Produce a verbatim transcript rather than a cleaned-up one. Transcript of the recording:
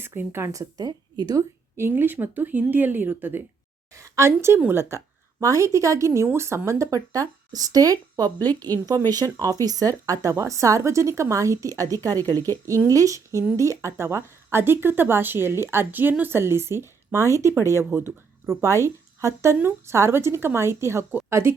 Screen ಕಾಣಿಸುತ್ತೆ. ಇದು English ಮತ್ತು ಹಿಂದಿಯಲ್ಲಿ ಇರುತ್ತದೆ. ಅಂಚೆ ಮೂಲಕ ಮಾಹಿತಿಗಾಗಿ ನೀವು ಸಂಬಂಧಪಟ್ಟ state public information officer ಅಥವಾ ಸಾರ್ವಜನಿಕ ಮಾಹಿತಿ ಅಧಿಕಾರಿಗಳಿಗೆ ಇಂಗ್ಲಿಷ್, ಹಿಂದಿ ಅಥವಾ ಅಧಿಕೃತ ಭಾಷೆಯಲ್ಲಿ ಅರ್ಜಿಯನ್ನು ಸಲ್ಲಿಸಿ ಮಾಹಿತಿ ಪಡೆಯಬಹುದು. ರೂಪಾಯಿ ಹತ್ತನ್ನು ಸಾರ್ವಜನಿಕ ಮಾಹಿತಿ ಹಕ್ಕು ಅಧಿ.